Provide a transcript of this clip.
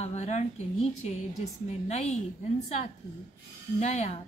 आवरण के नीचे जिसमें नई हिंसा थी, नया।